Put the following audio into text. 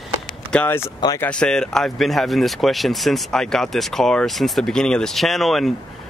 Guys, like I said, I've been having this question since I got this car, since the beginning of this channel, and